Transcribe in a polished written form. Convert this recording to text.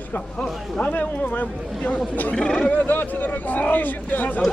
Dame uno, mai.